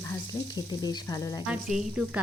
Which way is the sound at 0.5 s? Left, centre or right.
Centre.